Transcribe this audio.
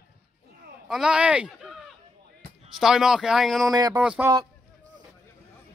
Unlucky. Stowmarket hanging on here at Borras Park.